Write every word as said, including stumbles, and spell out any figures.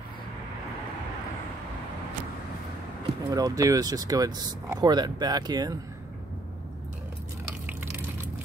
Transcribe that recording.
And what I'll do is just go ahead and pour that back in.